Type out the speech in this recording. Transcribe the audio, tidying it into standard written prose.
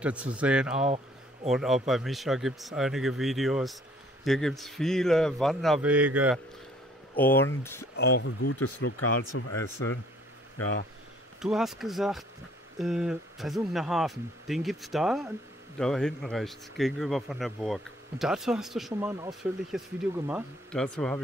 Zu sehen auch. Und auch bei Micha gibt es einige Videos. Hier gibt es viele Wanderwege und auch ein gutes Lokal zum Essen. Ja. Du hast gesagt, versunkener Hafen, den gibt's da? Da hinten rechts, gegenüber von der Burg. Und dazu hast du schon mal ein ausführliches Video gemacht? Dazu habe